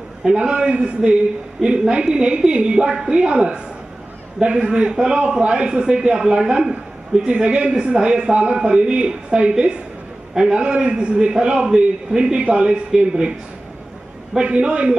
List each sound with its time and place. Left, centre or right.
0.2 s a man's voice: right
14.4 s a man's voice: right